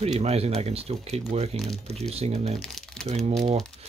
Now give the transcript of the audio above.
Pretty amazing they can still keep working and producing, and they're doing more.